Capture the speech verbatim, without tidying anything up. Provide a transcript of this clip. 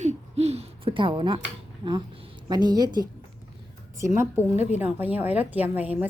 ผู้เฒ่าเนาะเอาวันนี้ยายติก สิมาปรุงเด้อพี่น้องพ่อใหญ่อ้อยเราเตรียมไว้ให้หมด